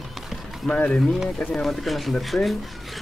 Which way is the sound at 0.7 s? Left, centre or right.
Left.